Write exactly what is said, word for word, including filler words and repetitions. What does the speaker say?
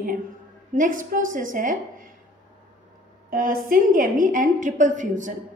हैं। Next process है syngamy and triple fusion.